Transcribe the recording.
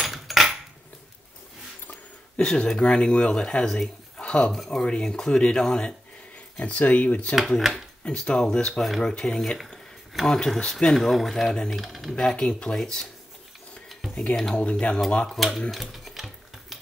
This is a grinding wheel that has a hub already included on it, and so you would simply install this by rotating it onto the spindle without any backing plates. Again, holding down the lock button.